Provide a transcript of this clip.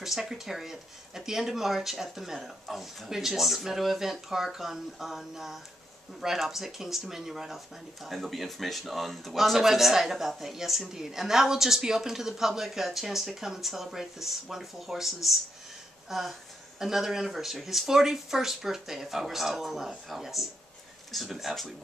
For Secretariat at the end of March at the Meadow, Oh, that would be which is wonderful. Meadow Event Park on right opposite King's Dominion, right off 95. And there'll be information on the website On the website about that, yes, indeed. And that will just be open to the public, a chance to come and celebrate this wonderful horse's another anniversary, his 41st birthday, if he were still alive. yes. How cool. This has been absolutely